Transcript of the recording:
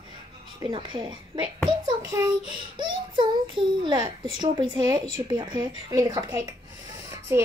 Should have been up here. But it's okay. It's okay. Look, the strawberries here. It should be up here. I mean the cupcake. So yeah.